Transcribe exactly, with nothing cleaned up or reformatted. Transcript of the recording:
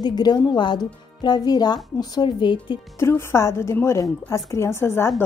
De granulado para virar um sorvete trufado de morango. As crianças adoram.